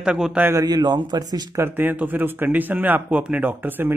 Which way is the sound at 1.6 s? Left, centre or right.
Right.